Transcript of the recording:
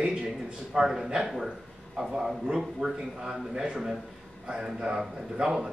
Aging, and this is part of a network of a group working on the measurement and development.